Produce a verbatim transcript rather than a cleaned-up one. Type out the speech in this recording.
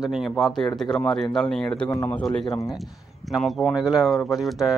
நீங்கள் பார்த்து எடுத்துக்கிற மாதிரி இருந்தாலும் நீங்கள் எடுத்துக்கணும்னு நம்ம சொல்லிக்கிறோமுங்க. நம்ம போன இதில் ஒரு பதிவிட்ட.